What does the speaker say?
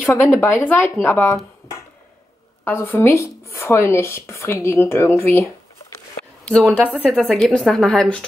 Ich verwende beide Seiten, aber also für mich voll nicht befriedigend irgendwie. So, und das ist jetzt das Ergebnis nach einer halben Stunde.